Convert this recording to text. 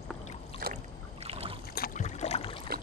(no speech)